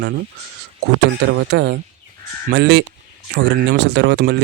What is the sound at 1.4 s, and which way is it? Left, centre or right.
Speech, right.